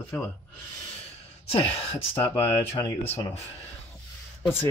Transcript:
The filler. So let's start by trying to get this one off. Let's see.